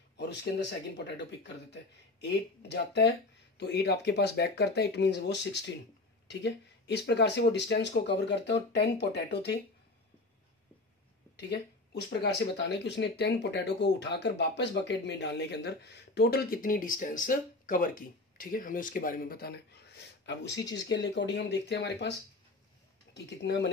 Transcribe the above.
और उसके अंदर second potato pick कर देता है। 8 जाता है तो 8 आपके पास बैक करता है, it means वो 16, ठीक है। इस प्रकार से वो डिस्टेंस को कवर करता है और 10 पोटैटो थे, ठीक है। उस प्रकार से बताना है कि उसने 10 पोटैटो को उठाकर वापस बकेट में डालने के अंदर टोटल कितनी डिस्टेंस कवर की, ठीक है, हमें उसके बारे में बताना है। अब उसी चीज़ के अकॉर्डिंग हम देखते हैं हमारे पास कि कितना।